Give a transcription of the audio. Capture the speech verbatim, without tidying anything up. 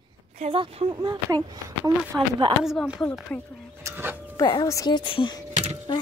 Because I put my prank on my father, but I was gonna pull a prank on him. But I was scared to.